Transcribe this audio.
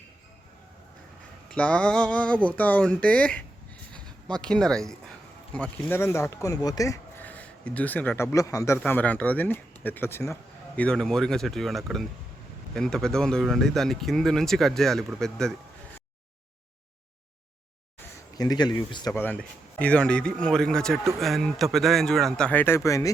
ఇట్లా పోతూ ఉంటే మా కిన్నెర, ఇది మా కిన్నెరని దాటుకొని పోతే ఇది చూసిండ్రా టబ్లో అంతర్తామర అంటారు దీన్ని, ఎట్లొచ్చిందో. ఇదండి మోరింగ చెట్టు చూడండి అక్కడ ఉంది, ఎంత పెద్దగా ఉందో చూడండి. దాన్ని కింద నుంచి కట్ చేయాలి ఇప్పుడు, పెద్దది. కిందికి వెళ్ళి చూపిస్తా పదండి. ఇదండి ఇది మోరింగ చెట్టు, ఎంత పెద్దగా అయింది చూడండి, అంత హైట్ అయిపోయింది.